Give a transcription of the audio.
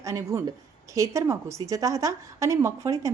અને ભૂંડ ખેતરમાં ઘૂસી જતા હતા અને મગફળી.